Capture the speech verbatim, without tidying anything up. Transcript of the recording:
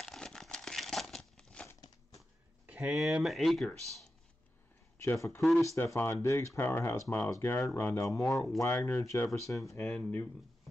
Cam Akers. Jeff Okudah, Stefon Diggs, Powerhouse Myles Garrett, Rondale Moore, Wagner, Jefferson, and Newton.